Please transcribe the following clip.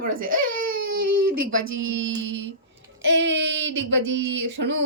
পড়েছে। এই ডিগবাজি, এই ডিগবাজি, শোনু।